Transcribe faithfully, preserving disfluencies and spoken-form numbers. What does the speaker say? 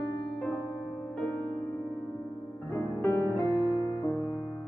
(no speech)